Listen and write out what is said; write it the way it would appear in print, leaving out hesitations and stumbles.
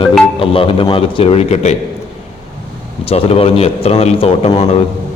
അള്ളാഹുവിന്റെ മാർഗത്തിൽ ചെലവഴിക്കട്ടെ. മുസാഫിർ പറഞ്ഞു, എത്ര നല്ല തോട്ടമാണത്.